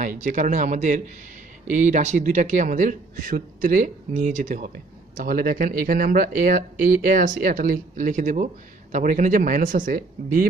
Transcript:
যে কারণে আমাদের এই রাশি দুইটাকে আমাদের সূত্রে নিয়ে যেতে হবে। তাহলে দেখেন, এখানে আমরা এই এ আছে, এটা লিখে দেব। তারপর এখানে যে মাইনাস আছে, বি।